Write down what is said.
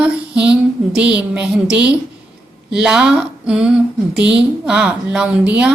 हिंदी मेहंदी, ला ऊं दी आ लाउंदियां।